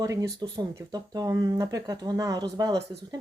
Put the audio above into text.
Стосунків. Тобто, наприклад, вона розвелася з одним.